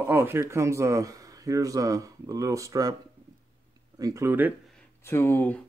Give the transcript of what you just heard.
Oh, here comes here's the little strap included to